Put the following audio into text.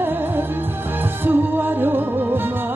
Su aroma.